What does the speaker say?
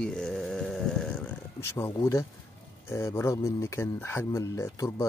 مش موجودة، بالرغم ان كان حجم التربة.